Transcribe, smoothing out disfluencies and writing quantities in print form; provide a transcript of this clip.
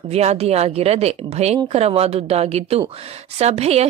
ವ್ಯಾಧಿಯಾಗಿರದೆ ಭಯಂಕರವಾದುದಾಗಿದ್ದು ಸಭೆಯ.